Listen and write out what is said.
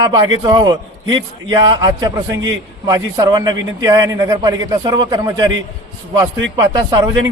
बागेचं व्हावं, हीच या आजच्या प्रसंगी माझी सर्वांना विनंती आहे. आणि नगरपालिकेतला सर्व कर्मचारी वास्तविक पाहता सार्वजनिक.